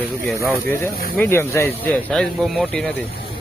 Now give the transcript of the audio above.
રૂપિયા ભાવ થયો છે. મીડિયમ સાઇઝ છે, સાઇઝ બહુ મોટી નથી.